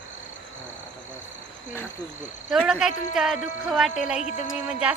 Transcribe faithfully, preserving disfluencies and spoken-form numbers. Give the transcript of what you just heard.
हा, आता बस. तूच बोल. एवढं काय तुमच्या दुःख वाटेल की तुम्ही म्हणजे.